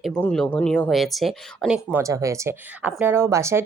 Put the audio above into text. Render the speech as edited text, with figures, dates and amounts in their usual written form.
এবং লোভনীয় হয়েছে, অনেক মজা হয়েছে। আপনারাও বাসায়।